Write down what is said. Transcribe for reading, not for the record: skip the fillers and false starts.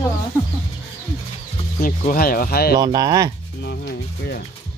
Nhưng cô hay ở hay lòn đá. Nó hay cô.